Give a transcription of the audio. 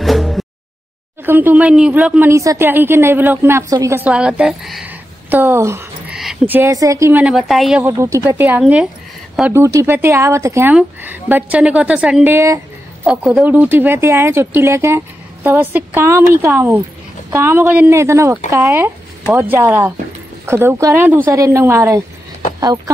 Welcome to my new blog. Manisha Tyagi के नए blog में आप सभी का स्वागत है। तो जैसे कि मैंने बताई है, वो ड्यूटी पे ते आएंगे और ड्यूटी पे ते आवत के हम बच्चों ने कहा तो संडे है और खुद ड्यूटी पे ते आए छुट्टी लेके, तो बस काम ही काम हो, काम का जिन्ने इतना भक्का है बहुत ज़्यादा, खुद करें दूसरे न मारे। अब।